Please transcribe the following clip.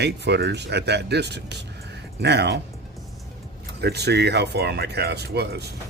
8-footers at that distance. Now, let's see how far my cast was.